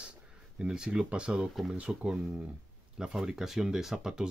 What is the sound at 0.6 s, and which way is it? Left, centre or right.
Speech, centre.